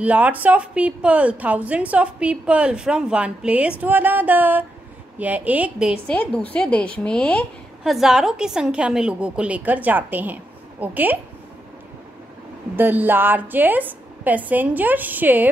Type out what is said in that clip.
Lots of people, thousands of people from one place to another. यह एक देश से दूसरे देश में हजारों की संख्या में लोगों को लेकर जाते हैं। Okay, the largest passenger ship.